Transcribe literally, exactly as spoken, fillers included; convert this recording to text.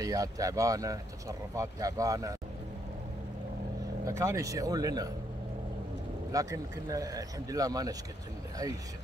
تعبانة، تصرفات تعبانة، فكانوا يسيئون لنا، لكن كنا الحمد لله ما نسكت. اي.